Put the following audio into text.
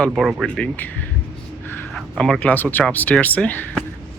বড় বিল্ডিং। আমার ক্লাস হচ্ছে আপস্টেয়ার্সে।